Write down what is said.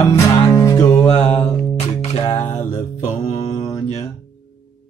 I might go out to California.